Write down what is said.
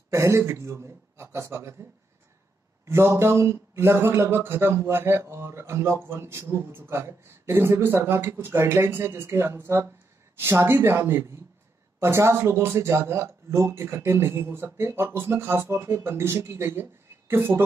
पहले वीडियो में आपका स्वागत है। लॉकडाउन लगभग लगभग खत्म हुआ है और अनलॉक 1 शुरू हो चुका है, लेकिन फिर भी सरकार की कुछ गाइडलाइंस है जिसके अनुसार शादी ब्याह में भी 50 लोगों से ज्यादा लोग इकट्ठे नहीं हो सकते और उसमें खासतौर पे बंदिशें की गई है कि फोटो।